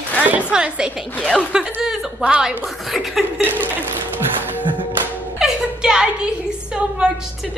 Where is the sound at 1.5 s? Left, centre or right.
Centre.